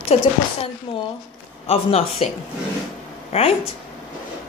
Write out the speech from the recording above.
30% more of nothing, right?